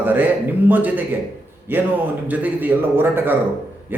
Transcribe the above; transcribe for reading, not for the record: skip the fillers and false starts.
ಆದರೆ ನಿಮ್ಮ ಜೊತೆಗೆ ಏನು ನಿಮ್ಮ ಜೊತೆಗಿದ್ದ ಎಲ್ಲ ಹೋರಾಟಗಾರರು.